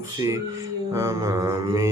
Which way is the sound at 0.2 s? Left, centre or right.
Centre.